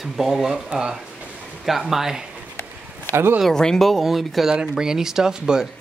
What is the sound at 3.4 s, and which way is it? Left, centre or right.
Speech, centre.